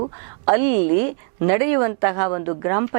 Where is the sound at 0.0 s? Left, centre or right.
Centre.